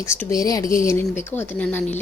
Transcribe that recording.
Next ಬೇರೆ ಅಡುಗೆಗೆ ಏನೇನು ಬೇಕೋ ಅದನ್ನು ನಾನಿಲ್ಲಿ.